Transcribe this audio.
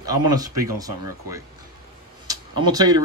I'm going to speak on something real quick. I'm going to tell you the